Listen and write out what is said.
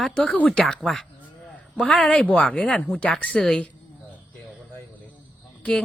ตัวคือฮู้จักว่ะ บ่ทันได้บอกเลยนั่น ฮู้จักเสย เก่งกว่าคนไทยคนนี้ เก่ง